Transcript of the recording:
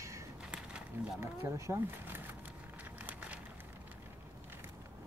Mindjárt megkeresem.